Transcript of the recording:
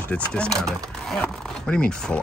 It's discounted. Yep. What do you mean full?